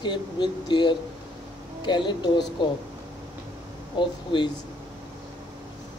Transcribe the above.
With their kaleidoscope of hues.